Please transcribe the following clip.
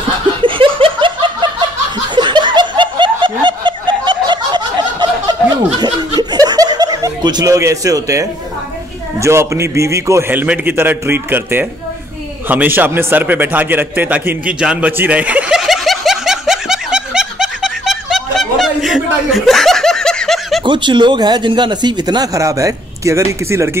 कुछ लोग ऐसे होते हैं जो अपनी बीवी को हेलमेट की तरह ट्रीट करते हैं, हमेशा अपने सर पे बैठा के रखते हैं ताकि इनकी जान बची रहे। कुछ लोग हैं जिनका नसीब इतना खराब है कि अगर ये किसी लड़की